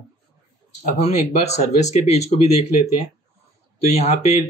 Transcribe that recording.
अब हम एक बार सर्विस के पेज को भी देख लेते हैं। तो यहाँ पे